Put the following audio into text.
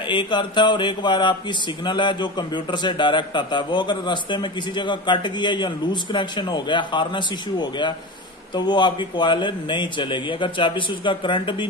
एक अर्थ है और एक वायर आपकी सिग्नल है जो कंप्यूटर से डायरेक्ट आता है। वो अगर रास्ते में किसी जगह कट गया या लूज कनेक्शन हो गया, हार्नेस इश्यू हो गया, तो वो आपकी कॉइल नहीं चलेगी। अगर चाबी स्विच का करंट भी